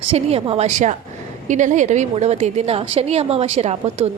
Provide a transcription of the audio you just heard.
శని అమావాస్య ఈ నెల 23వ తేదీన శని అమావాస్య రాబోతుంది.